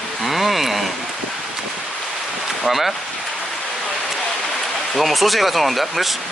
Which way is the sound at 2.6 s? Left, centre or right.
Centre.